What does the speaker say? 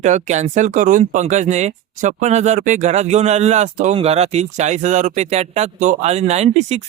Cancel करून पंकजने 56,000 रुपये घरात घेऊन आलेला असतो. घरातील 40,000 रुपये त्यात टाकतो आणि 96.